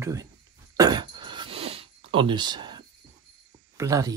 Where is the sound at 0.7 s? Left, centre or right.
Centre.